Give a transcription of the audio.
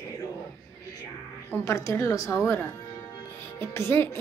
Compartirlos ahora. Especial.